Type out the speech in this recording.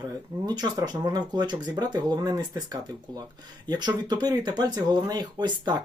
Нічого страшного, можна в кулачок зібрати, головне не стискати в кулак. Якщо відтопирюєте пальці, головне їх ось так.